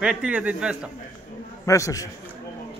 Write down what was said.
5200. Mesečno.